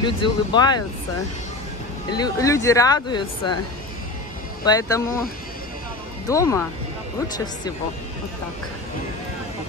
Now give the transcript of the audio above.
Люди улыбаются, люди радуются. Поэтому дома лучше всего. Вот так.